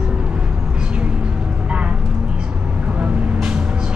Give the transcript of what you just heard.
Street at East Columbia.